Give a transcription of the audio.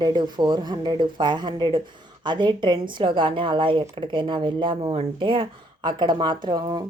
400, 500. అదే ట్రెండ్స్లో కానీ అలా ఎక్కడికైనా వెళ్ళాము అంటే అక్కడ మాత్రం.